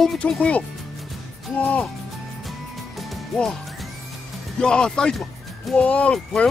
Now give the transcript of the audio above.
엄청 커요. 와, 와, 야, 사이즈 봐. 와, 봐요?